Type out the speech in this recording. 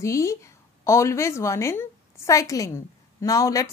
He always won in cycling. Now let's